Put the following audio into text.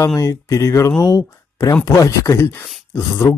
Перевернул прям пачкой с